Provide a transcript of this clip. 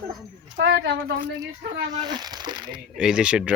এই দেশের।